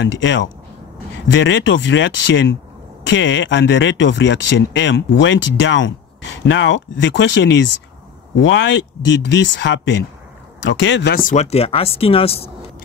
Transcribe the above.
And L. The rate of reaction K and the rate of reaction M went down. Now, the question is, why did this happen? Okay, that's what they're asking us.